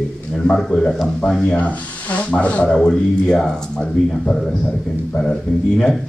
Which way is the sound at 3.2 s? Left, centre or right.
Centre.